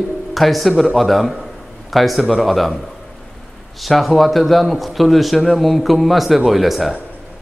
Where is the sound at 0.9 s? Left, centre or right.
Centre.